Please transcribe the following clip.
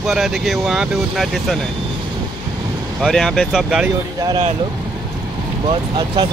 ऊपर है देखिए वहाँ पे उतना स्टेशन है और यहाँ पे सब गाड़ी वाड़ी जा रहा है लोग, बहुत अच्छा।